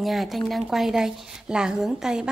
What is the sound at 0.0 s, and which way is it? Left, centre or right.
A woman's voice, centre.